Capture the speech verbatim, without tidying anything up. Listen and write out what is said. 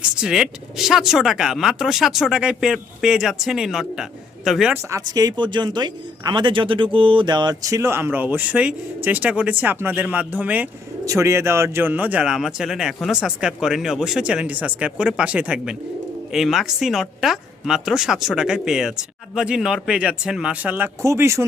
Fixed rate সাতশো টাকা, মাত্র সাতশো টাকায় পেয়ে যাচ্ছেন এই নটটা। তো ভিউয়ার্স, আজকে এই পর্যন্তই। আমাদের যতটুকু দেওয়ার ছিল আমরা অবশ্যই চেষ্টা করেছি আপনাদের মাধ্যমে ছড়িয়ে দেওয়ার জন্য। যারা আমার চ্যানেলে এখনও সাবস্ক্রাইব করেননি অবশ্যই চ্যানেলটি সাবস্ক্রাইব করে পাশেই থাকবেন। এই মাক্সি নটটা মাত্র সাতশো টাকায় পেয়ে যাচ্ছেন। হাতবাজির নর পেয়ে যাচ্ছেন, মাশাআল্লাহ খুবই সুন্দর।